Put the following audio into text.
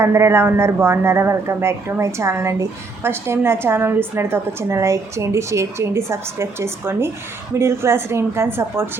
అందరూ ఎలా ఉన్నారు? బాగున్నారా? Welcome back to my channel అండి. ఫస్ట్ టైం నా ఛానల్ చూసినట్టు ఒక చిన్న లైక్ చేయండి, షేర్ చేయండి, సబ్స్క్రైబ్ చేసుకోండి. Middle class రేణుకాని support.